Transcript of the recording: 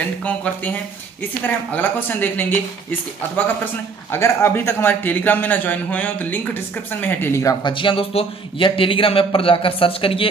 क्यों करते हैं। इसी तरह हम अगला क्वेश्चन देख लेंगे, इसके अथवा का प्रश्न। अगर अभी तक हमारे टेलीग्राम में ना ज्वाइन हुए हो तो लिंक डिस्क्रिप्शन में है टेलीग्राम का। जी हाँ दोस्तों, यह टेलीग्राम ऐप पर जाकर सर्च करिए।